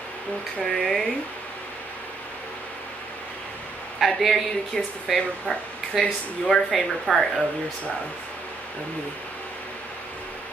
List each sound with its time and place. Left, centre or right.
0.6 s speech: centre
4.0 s speech: centre
4.7 s speech: centre